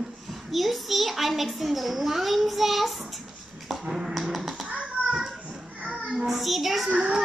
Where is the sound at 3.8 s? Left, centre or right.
Centre.